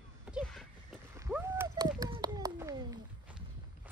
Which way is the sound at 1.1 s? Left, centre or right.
Centre.